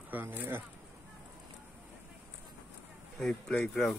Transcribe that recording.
Kha ni a hei playground.